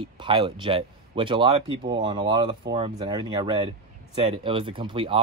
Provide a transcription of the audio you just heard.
Pilotjet, which a lot of people on a lot of the forums and everything I read said it was the complete